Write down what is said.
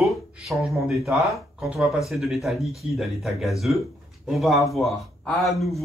Changement d'état, quand on va passer de l'état liquide à l'état gazeux, on va avoir à nouveau